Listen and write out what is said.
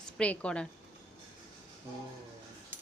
Spray করার।